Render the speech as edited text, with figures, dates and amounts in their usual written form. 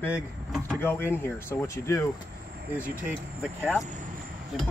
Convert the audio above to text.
Big to go in here. So what you do is you take the cap and put